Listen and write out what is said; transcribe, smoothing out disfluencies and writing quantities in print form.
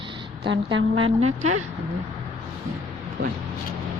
ตอนกลางวันนะคะ เนี่ย